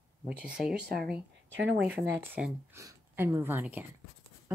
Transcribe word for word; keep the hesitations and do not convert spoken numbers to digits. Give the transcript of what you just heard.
Which is say you're sorry, turn away from that sin, and move on again.